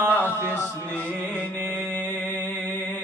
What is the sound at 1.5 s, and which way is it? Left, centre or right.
Music, right.